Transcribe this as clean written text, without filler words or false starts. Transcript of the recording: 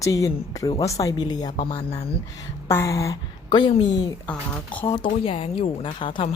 จีนหรือว่าไซบีเรียประมาณนั้น แต่ก็ยังมีข้อโต้แย้งอยู่นะคะทำ